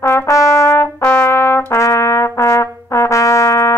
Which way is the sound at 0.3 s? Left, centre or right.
Left.